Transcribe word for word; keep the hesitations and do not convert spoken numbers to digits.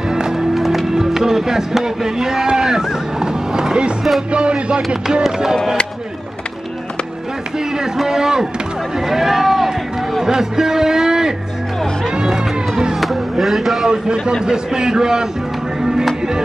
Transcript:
Some of the best coping, yes! He's still going, he's like a Duracell battery. Let's see this, Rio! Let's do it! Here he goes, here comes the speed run.